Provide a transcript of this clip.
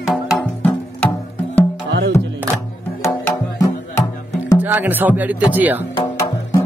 سارے چلے۔ چا کن 100 ٻیڑی تے چیا۔